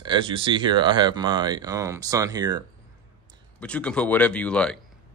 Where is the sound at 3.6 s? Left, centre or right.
Centre.